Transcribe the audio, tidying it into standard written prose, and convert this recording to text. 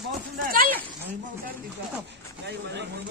चल।